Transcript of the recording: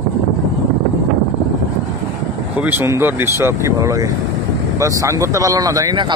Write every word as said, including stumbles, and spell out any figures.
খুবই সুন্দর দৃশ্য, কি ভালো লাগে। বাস স্নান করতে পারলাম না, জানি না।